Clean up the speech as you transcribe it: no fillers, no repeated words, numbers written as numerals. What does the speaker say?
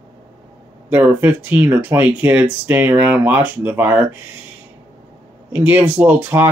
There were 15 or 20 kids standing around watching the fire, and gave us a little talk.